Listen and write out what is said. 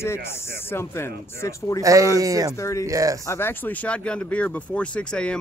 6 something, 6:45, 6:30. Yes. I've actually shotgunned a beer before 6 a.m.